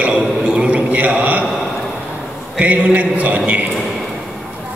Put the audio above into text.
Lus zoo thiab os. Peb lub neej txom nyem.